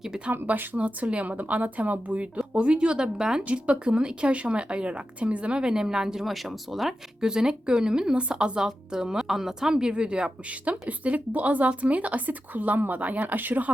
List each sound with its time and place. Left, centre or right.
0.4 s speech: right; by 3.4 s centre
3.4 s speech: right